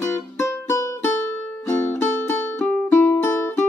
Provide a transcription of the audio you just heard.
(no speech)